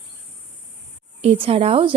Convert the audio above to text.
এছাড়াও।